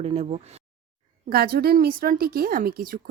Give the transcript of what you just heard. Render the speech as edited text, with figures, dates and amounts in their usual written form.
নেব। গাজরের মিশ্রণটিকে আমি কিছুক্ষণ